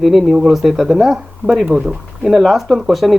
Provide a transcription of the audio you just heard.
ನೀವುಗಳು ಸಹಿತ ಅದನ್ನು ಬರಿಬೋದು. ಇನ್ನು ಲಾಸ್ಟ್ ಒಂದು ಕ್ವಶನ್.